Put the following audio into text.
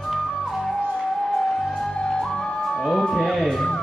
Okay.